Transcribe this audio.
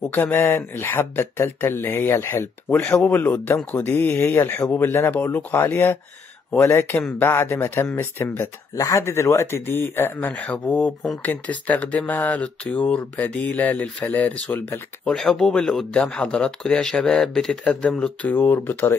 وكمان الحبة التالتة اللي هي الحلب. والحبوب اللي قدامكم دي هي الحبوب اللي أنا بقول لكم عليها، ولكن بعد ما تم استنباتها. لحد دلوقتي دي أأمن حبوب ممكن تستخدمها للطيور بديلة للفلارس والبلكة. والحبوب اللي قدام حضراتكم دي يا شباب بتتقدم للطيور بطريقة.